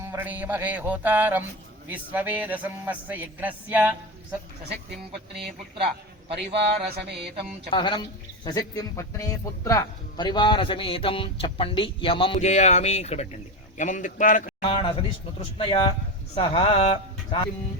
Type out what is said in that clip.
వృణీమహే హోతారం విశ్వవేదసమ్మస్య యజ్ఞస్య సశక్తిం పత్ని పుత్ర పరివార సమేతం చహనం సశక్తిం పత్ని పుత్ర పరివార సమేతం చెప్పండి. యమం జయామి ఇక్కడ పెట్టండి. యమం దిక్పాలకాణ సదిష్ణు తృష్ణయా సహ.